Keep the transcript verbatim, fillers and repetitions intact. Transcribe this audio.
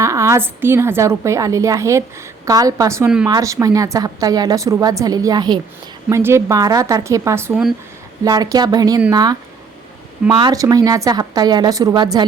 आज तीन हजार रुपये आलेले आहेत. कालपासून मार्च महिन्याचा हप्ता यायला सुरुवात झालेली आहे. म्हणजे बारा तारखेपासून लाडक्या बहिणींना मार्च महिन्याचा हप्ता यायला सुरुवात झाली.